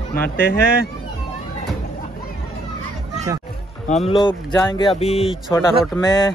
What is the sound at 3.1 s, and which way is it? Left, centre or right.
Music, centre.